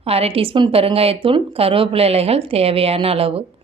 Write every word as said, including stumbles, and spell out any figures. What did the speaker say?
அரை டீஸ்பூன் பெருங்காயத்தூள், கருவேப்பிலை இலைகள் தேவையான அளவு.